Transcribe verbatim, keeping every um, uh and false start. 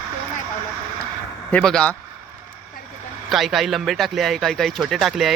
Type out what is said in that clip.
हे बघा, काही काही लंबे टाकले आहे, काही काही छोटे टाकले आहे.